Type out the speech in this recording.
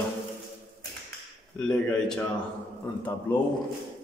Leg aici în tablou.